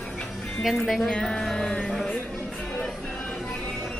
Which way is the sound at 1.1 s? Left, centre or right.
Centre.